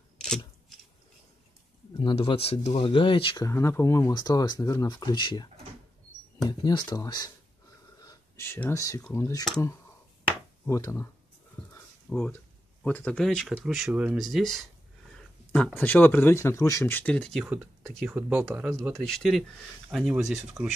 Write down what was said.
Тут на 22 гаечка. Она, по-моему, осталась, наверное, в ключе. Нет, не осталась. Сейчас, секундочку. Вот она. Вот. Вот эта гаечка. Откручиваем здесь. Сначала предварительно откручиваем 4 таких вот болта. Раз, два, три, четыре. Они вот здесь вот вкручиваются.